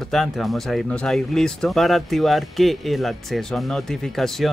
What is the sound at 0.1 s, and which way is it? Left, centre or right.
Speech, centre.